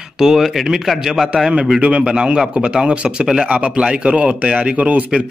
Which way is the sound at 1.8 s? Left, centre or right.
Right.